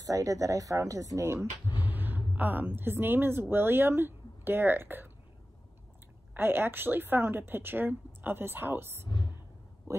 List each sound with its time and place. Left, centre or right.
0.0 s speech: right
1.8 s speech: right
6.3 s a woman's voice: right